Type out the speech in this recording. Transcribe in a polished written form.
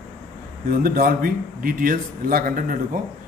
இது வந்து Dolby, TDS எல்லா கண்டென்ட்டும் எடுக்கும்.